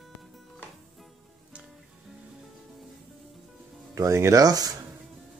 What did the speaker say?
Drying it off.